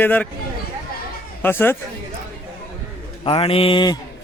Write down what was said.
किल्लेदार असत आणि.